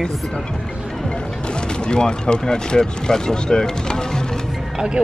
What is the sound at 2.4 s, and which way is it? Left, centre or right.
Speech, left.